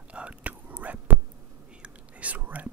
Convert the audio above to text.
To rap. Here is rap.